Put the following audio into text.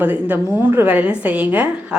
இந்த 3 வேலையிலையும் செய்யுங்க.